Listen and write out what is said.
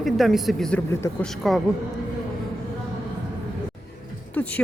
Віддам і собі зроблю також каву. Тут ще